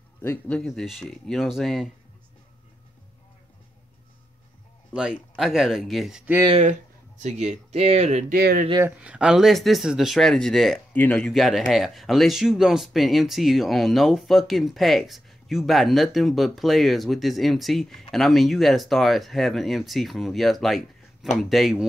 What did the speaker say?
Look at this shit. You know what I'm saying? Like, I gotta get there to get there to there to there. Unless this is the strategy that, you know, you gotta have. Unless you don't spend MT on no fucking packs. You buy nothing but players with this MT. And I mean, you gotta start having MT from, yes, like, from day one.